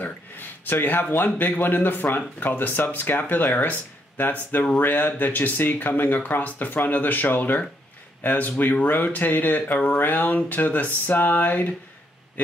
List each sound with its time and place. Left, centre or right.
0.0 s speech: left